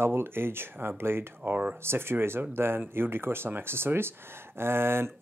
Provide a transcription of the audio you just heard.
Double edge blade or safety razor, then you require some accessories, and